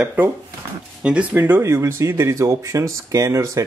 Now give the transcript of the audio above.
Laptop. In this window you will see there is option scanner setup.